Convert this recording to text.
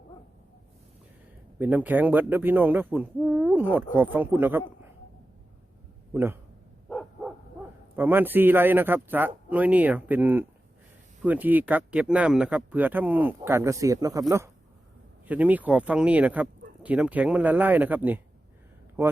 เป็นน้ำแข็งเบิดเด้อพี่น้องเด้อ พุ่น พุ่น ฮอดขอบฝั่งพุ่นนะครับ พุ่นนะ ประมาณ 4 ไร่นะครับ สระหน่วยนี้นะ เป็นพื้นที่กักเก็บน้ำนะครับ เพื่อทำการเกษตรเนาะครับเนาะ จะมีขอบฝั่งนี้นะครับ ที่น้ำแข็งมันละลายนะครับนี่